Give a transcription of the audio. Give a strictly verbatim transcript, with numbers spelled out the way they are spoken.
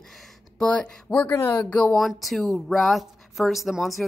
But we're gonna go on to Wrath first, the monster.